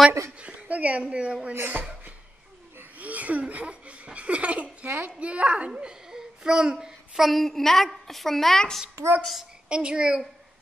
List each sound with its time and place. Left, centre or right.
0.4 s a woman's voice: right
1.5 s speech: right
3.0 s speech: right
5.8 s a child's voice: centre
7.2 s speech: centre
9.7 s speech: centre